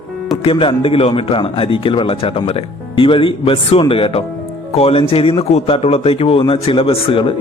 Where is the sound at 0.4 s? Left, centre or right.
Left.